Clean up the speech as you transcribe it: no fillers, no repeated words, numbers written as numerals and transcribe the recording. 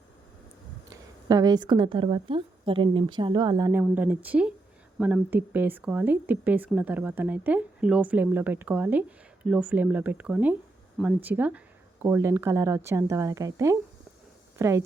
ఇలా వేసుకున్న తర్వాత ఒక 2 నిమిషాలు అలానే ఉండనిచ్చి మనం తిప్పేసుకోవాలి. తిప్పేసుకున్న తర్వాతనైతే లో ఫ్లేమ్లో పెట్టుకోవాలి. లో ఫ్లేమ్లో పెట్టుకొని మంచిగా గోల్డెన్ కలర్ వచ్చేంత వరకు అయితే ఫ్రై.